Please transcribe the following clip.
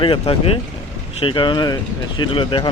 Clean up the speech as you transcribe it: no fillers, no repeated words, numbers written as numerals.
থাকে, সেই কারণে শিডিউলে দেখা।